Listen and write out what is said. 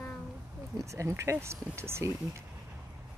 It's interesting to see.